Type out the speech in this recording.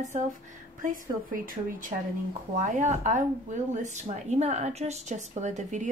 Myself, please feel free to reach out and inquire. I will list my email address just below the video.